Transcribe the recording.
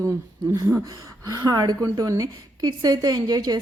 ఆడుకుంటూ ఉన్నాయి. కిడ్స్ అయితే ఎంజాయ్.